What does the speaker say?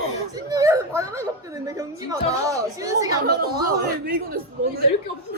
신유에서 바나나 먹게 된대, 경기마다. 쉬는 시간마다. 왜 이거 냈어? 너는? 이렇게 없어.